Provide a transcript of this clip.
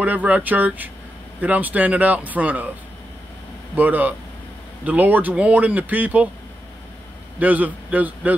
Whatever our church that I'm standing out in front of. But the Lord's warning the people. There's a